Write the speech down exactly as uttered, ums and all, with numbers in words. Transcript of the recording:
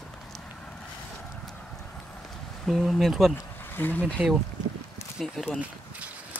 มือเมียนทวนนี่เมียนเฮว นี่รวน